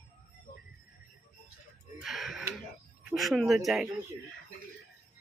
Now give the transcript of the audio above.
খুব সুন্দর জায়গা।